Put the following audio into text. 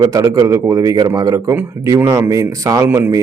தடுக்கிறதுக்கு உதவிகரமாக இருக்கும். டியூனா மீன், சால்மன் மீன்.